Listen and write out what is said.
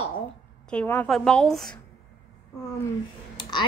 Okay, you want to play balls? I